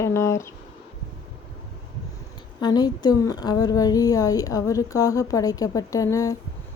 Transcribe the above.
அனைத்தும் அவர் வழியாய் அவருக்காகப் படைக்கப்பட்டன.